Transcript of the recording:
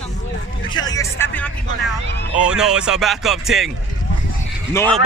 Okay, you're stepping on people now. Oh no, it's a backup thing. No.